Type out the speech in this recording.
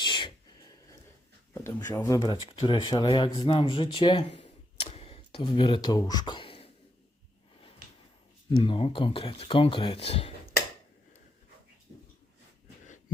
Będę musiał wybrać któreś, ale jak znam życie, to wybiorę to łóżko. No, konkret, konkret.